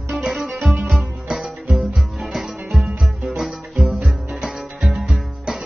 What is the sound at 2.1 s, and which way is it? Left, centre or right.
Music, centre.